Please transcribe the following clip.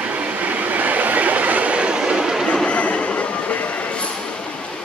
(no speech)